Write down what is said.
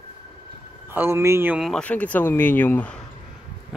Aluminium, I think it's aluminium.